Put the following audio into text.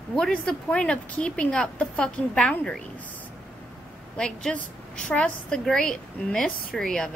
What is the point of keeping up the fucking boundaries? Like, just trust the great mystery of